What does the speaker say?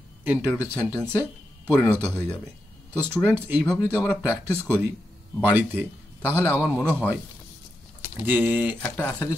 Interrogative সেন্টেন্সে পরিণত হয়ে যাবে। তো স্টুডেন্টস, এইভাবে যদি আমরা প্র্যাকটিস করি বাড়িতে, তাহলে আমার মনে হয় যে একটা অ্যাসার্টিভ।